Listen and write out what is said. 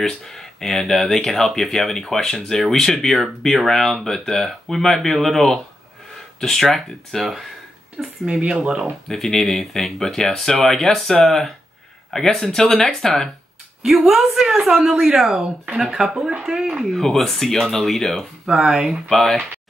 And they can help you if you have any questions there. We should be around, but we might be a little distracted, so just maybe a little. If you need anything. But yeah, so I guess until the next time. You will see us on the Lido in a couple of days. We'll see you on the Lido. Bye. Bye.